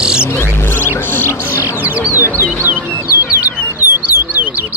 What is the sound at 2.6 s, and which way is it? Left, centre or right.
Music, right.